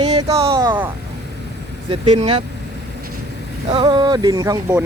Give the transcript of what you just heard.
นี่ก็ เสร็จตินครับ ดินข้างบน